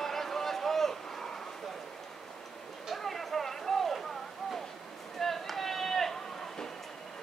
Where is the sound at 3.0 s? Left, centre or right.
Centre.